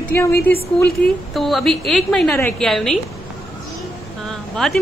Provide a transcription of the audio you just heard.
छुट्टियां हुई थी स्कूल की, तो अभी एक महीना रह के आए हो नहीं? हाँ, बहुत ही।